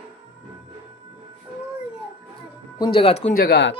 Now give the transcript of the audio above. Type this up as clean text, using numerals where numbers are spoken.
কোন জায়গাত, কোন জায়গাত?